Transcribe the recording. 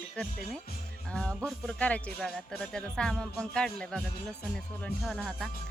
करते मी. भरपूर करायचे बघा. तर त्याचं सामान पण काढलंय बघा, मी लसूण सोलून ठेवला होता.